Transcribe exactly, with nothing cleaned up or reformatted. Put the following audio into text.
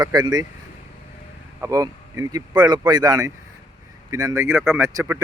ഒക്കെ ഉണ്ട്. അപ്പം എനിക്കിപ്പോൾ എളുപ്പം ഇതാണ്. പിന്നെ എന്തെങ്കിലുമൊക്കെ മെച്ചപ്പെട്ട്.